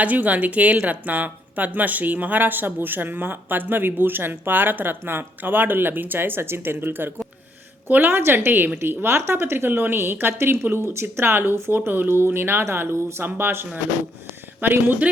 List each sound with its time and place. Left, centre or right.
0.0 s speech: right
9.1 s speech: right
13.2 s speech: right